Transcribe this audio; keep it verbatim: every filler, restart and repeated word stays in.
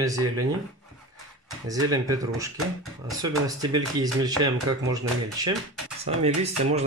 Зелени, зелень петрушки. Особенно стебельки измельчаем как можно мельче. Сами листья можно